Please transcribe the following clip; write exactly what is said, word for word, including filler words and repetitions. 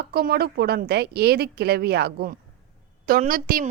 ஆக்கமொடு புணர்ந்த ஏது கிளவியாகும். தொண்ணூற்றி.